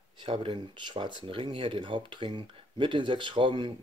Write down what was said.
Ich habe den schwarzen Ring hier, den Hauptring mit den 6 Schrauben.